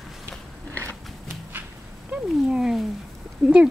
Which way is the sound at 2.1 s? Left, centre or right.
Centre.